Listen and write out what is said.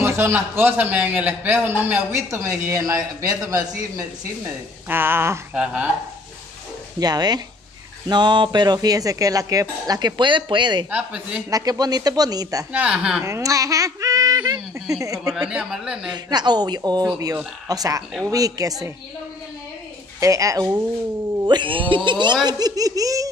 Son las cosas, en el espejo no me agüito, me dije, viéndome así, sí me. Ah. Ajá. Ya ve. No, pero fíjese que la que puede, puede. Ah, pues sí. La que es bonita es bonita. Ajá. Ajá. Como la niña Marlene. Ah, obvio, obvio. O sea, ubíquese. Uy.